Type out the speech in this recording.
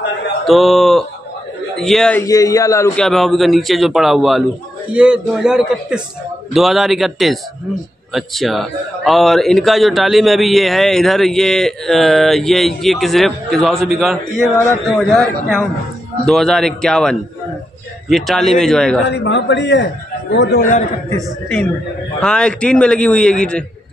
तो ये वाला आलू क्या भाव बिका, नीचे जो पड़ा हुआ आलू? ये 2031। 2031। अच्छा, और इनका जो टाली में अभी ये है इधर, ये किस भाव से बिका? ये वाला 2051। 2051 ये ट्राली में जो आएगा। ट्राली वहाँ पड़ी है, वो 2031 टीन में। हाँ, एक टीन में लगी हुई है।